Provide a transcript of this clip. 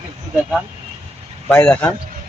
একটু দেখান ভাই, দেখান।